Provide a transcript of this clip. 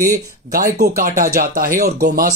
गाय को काटा जाता है और गोमांस।